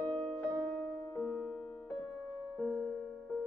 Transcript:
(no speech)